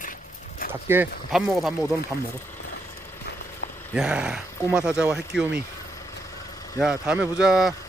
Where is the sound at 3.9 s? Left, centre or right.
Centre.